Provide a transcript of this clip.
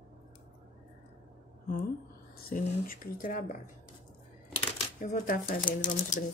Ó, sem nenhum tipo de trabalho. Eu vou tá fazendo, vamos brincar.